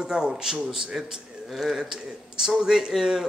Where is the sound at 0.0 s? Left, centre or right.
Centre.